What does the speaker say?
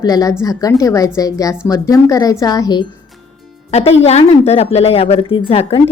आपल्याला झाकण ठेवायचं आहे, गॅस मध्यम करायचा आहे. आता यानंतर आपल्याला यावरती झाकण.